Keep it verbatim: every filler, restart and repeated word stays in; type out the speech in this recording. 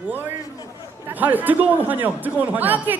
화, 뜨거운 환영, 뜨거운 환영. 오케이.